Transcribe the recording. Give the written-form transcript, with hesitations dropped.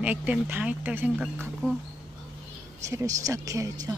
액땜 다 했다고 생각하고 새로 시작해야죠.